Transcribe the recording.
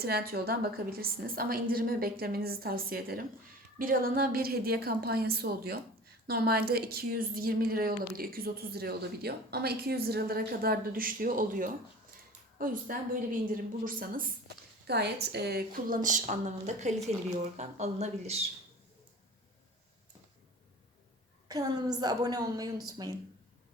Trendyol'dan bakabilirsiniz. Ama indirimi beklemenizi tavsiye ederim. Bir alana bir hediye kampanyası oluyor. Normalde 220 liraya olabiliyor, 230 liraya olabiliyor. Ama 200 liralara kadar da düştüğü oluyor. O yüzden böyle bir indirim bulursanız gayet kullanış anlamında kaliteli bir yorgan alınabilir. Kanalımıza abone olmayı unutmayın.